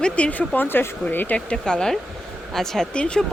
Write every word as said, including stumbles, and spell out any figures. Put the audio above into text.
তিনশো পঞ্চাশ করে। এটা একটা কালার। আচ্ছা, তিনশো।